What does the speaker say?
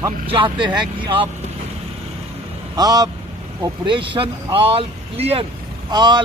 हम चाहते हैं कि आप operation all clear, all.